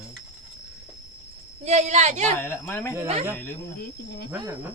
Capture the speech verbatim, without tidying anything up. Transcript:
เยอะอีหล่ะเยอะ ไปแล้วมาไหม ลืม ดีกินไหม มา